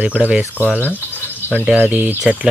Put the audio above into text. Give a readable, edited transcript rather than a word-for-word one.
అది కూడా వేసుకోవాలా. అంటే అది చెట్ల.